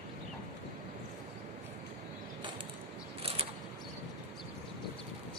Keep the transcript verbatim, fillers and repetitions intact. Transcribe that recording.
(no speech)